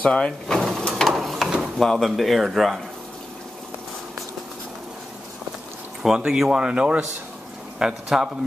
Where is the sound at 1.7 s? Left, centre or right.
Centre.